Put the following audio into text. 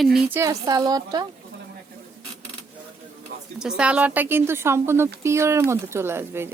নিচে আর সালোয়ারটা, আচ্ছা সালোয়ারটা কিন্তু সম্পূর্ণ পিওরের মধ্যে চলে আসবে।